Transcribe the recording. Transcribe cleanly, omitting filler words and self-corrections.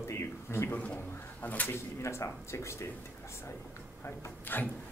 っていう気分も、ぜひ皆さんチェックしてみてください。はい。はい。